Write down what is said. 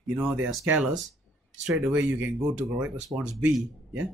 You know, they are scalars. Straight away you can go to correct response B. Yeah.